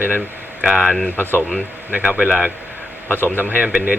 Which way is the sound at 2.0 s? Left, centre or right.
Centre.